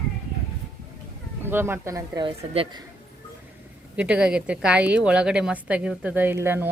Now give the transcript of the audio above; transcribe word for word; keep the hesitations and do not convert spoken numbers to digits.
ಅಂಗುಳ ಮಾಡ್ತಾನಂತ್ರಿ ಅವ ಸದ್ಯಕ್ಕೆ. ಗಿಟಗಾಗೈತಿ ಕಾಯಿ, ಒಳಗಡೆ ಮಸ್ತಾಗಿರ್ತದ ಇಲ್ಲ.